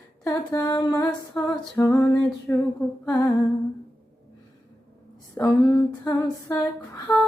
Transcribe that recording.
다 담아서 전해주고파. Sometimes I cry.